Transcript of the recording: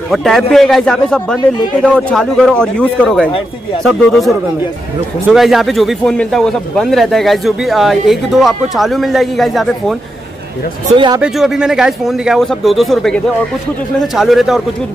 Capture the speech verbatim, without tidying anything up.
और टैब भी है गाइस यहाँ पे, सब बंद है, लेके जाओ और चालू करो और यूज करो गाइस, सब दो दो सौ रुपए में। सो गाइस यहाँ पे जो भी फोन मिलता है वो सब बंद रहता है गाइस, जो भी एक दो आपको चालू मिल जाएगी गाइस यहाँ पे फोन। सो यहाँ पे जो अभी मैंने गाइस फोन दिखाया वो सब दो दो सौ रुपए के थे और कुछ कुछ उसमें से चालू रहता है और कुछ कुछ।